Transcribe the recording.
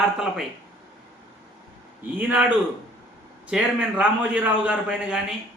వార్తలపై ఈనాడు chairman Ramoji Rao గారి పైన కానీ,